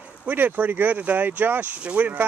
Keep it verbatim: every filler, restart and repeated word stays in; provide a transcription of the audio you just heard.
We did pretty good today. Josh, we didn't find